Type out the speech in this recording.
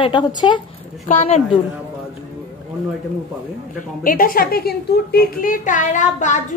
এটা হচ্ছে কানের দুল, অন্য আইটেমও পাবে। এটার সাথে কিন্তু টিকলি, টায়রা, বাজু।